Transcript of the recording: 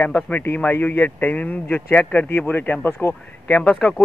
Campus में team आई हुई है, टीम जो चेक करती है पूरे कैंपस को, कैंपस का।